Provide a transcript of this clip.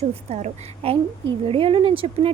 చూస్తారు. అండ్ ఈ వీడియోలో నేను చెప్పిన